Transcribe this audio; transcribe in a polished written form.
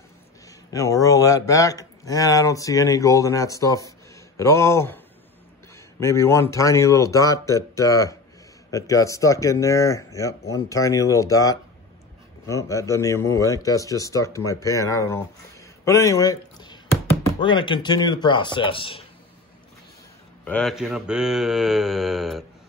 And we'll roll that back. And I don't see any gold in that stuff at all. Maybe one tiny little dot that got stuck in there. Yep, one tiny little dot. Oh, that doesn't even move. I think that's just stuck to my pan. I don't know. But anyway, we're going to continue the process. Back in a bit.